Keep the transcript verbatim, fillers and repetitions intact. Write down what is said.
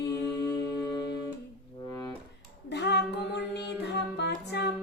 ধা কোমল নি ধা পা চা।